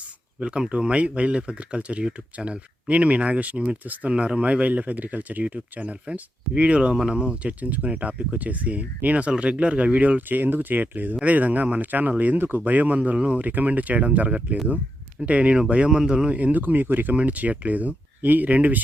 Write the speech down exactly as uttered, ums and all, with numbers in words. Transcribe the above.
Welcome to my wild life agriculture YouTube channel. నేను మీ నాగేష్ని, మీరు చూస్తున్నారు my wild life agriculture YouTube channel. Friends, వీడియోలో మనము చర్చించుకునే టాపిక్ వచ్చేసి, నేను అసలు రెగ్యులర్గా వీడియోలు చే ఎందుకు చేయట్లేదు, అదేవిధంగా మన ఛానల్ ఎందుకు బయోమందులను రికమెండ్ చేయడం జరగట్లేదు, అంటే నేను బయోమందులను ఎందుకు మీకు రికమెండ్ చేయట్లేదు, ఈ రెండు విషయాలు.